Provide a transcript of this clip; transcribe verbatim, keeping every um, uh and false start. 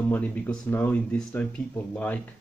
Money, because now in this time people like.